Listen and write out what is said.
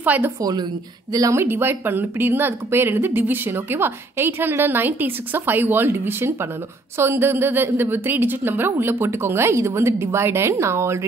The following. இது எல்லாமே divide பண்ணணும். இப்படி இருந்தால் அதுக்கு பேர் என்னது? டிவிஷன். ஓகேவா? 896 5 ஆல் டிவிஷன் பண்ணணும். ஸோ இந்த 3 டிஜிட் நம்பரை உள்ளே போட்டுக்கோங்க. இது வந்து டிவைட் அண்ட் நான் ஆல்ரெடி.